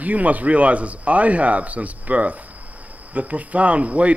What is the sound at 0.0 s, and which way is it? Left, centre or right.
Speech, right.